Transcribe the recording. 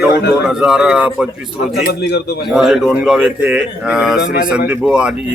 9/2025 रोजी मौजे डोणगाव येथे श्री संदीप भाऊ आणि.